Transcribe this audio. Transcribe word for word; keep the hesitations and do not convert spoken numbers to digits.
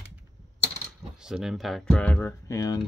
This is an impact driver, and